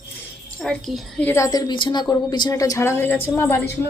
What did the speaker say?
আর কি, এই যে রাতের বিছানা করবো, বিছানাটা ঝাড়া হয়ে গেছে। মা বালিশগুলো।